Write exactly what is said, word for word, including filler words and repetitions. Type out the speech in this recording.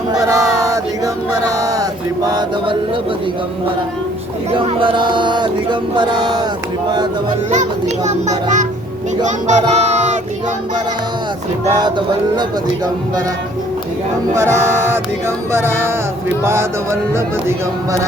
Digambara Digambara Shripad Vallabh Digambara Digambara Digambara Shripad Vallabh Digambara Digambara Digambara Shripad Vallabh Digambara Digambara Digambara Shripad Vallabh Digambara.